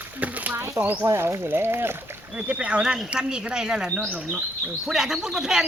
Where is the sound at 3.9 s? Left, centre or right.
Right.